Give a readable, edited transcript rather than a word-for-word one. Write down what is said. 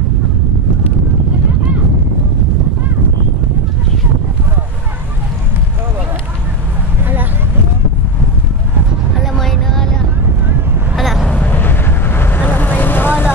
Ala. Ala main ala. Ala. Ala main ala.